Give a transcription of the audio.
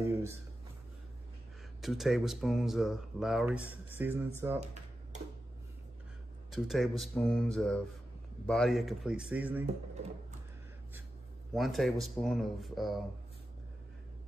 Use 2 tablespoons of Lawry's seasoning salt, 2 tablespoons of Badia Complete Seasoning, 1 tablespoon of